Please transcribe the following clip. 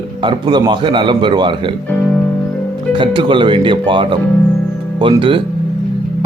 அற்புதமாக நலம் பெறுவார்கள். கற்றுக்கொள்ள வேண்டிய பாடம் 1.